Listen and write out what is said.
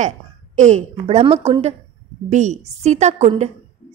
A Brahmakund, B Sitakund,